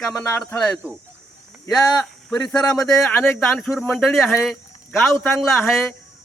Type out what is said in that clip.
कामांना अडथळा येतो. या परिसरामध्ये अनेक दानशूर मंडळी आहे, गाव चांगलं आहे.